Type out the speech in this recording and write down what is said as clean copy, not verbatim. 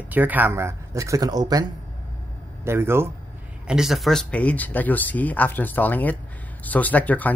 To your camera. Let's click on open. There we go. And this is the first page that you'll see after installing it. So select your country.